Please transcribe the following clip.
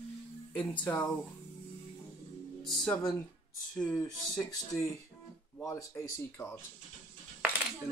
Intel 7260 wireless AC card.